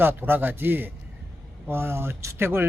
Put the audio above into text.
돌아가지 주택을.